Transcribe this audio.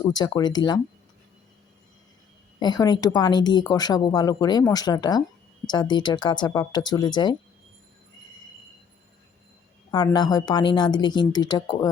উঁচা করে দিলাম। এখন একটু পানি দিয়ে কষাবো ভালো করে মশলাটা, যাতে এটার কাঁচা পাপটা চলে যায়। আর না হয় পানি না দিলে কিন্তু এটা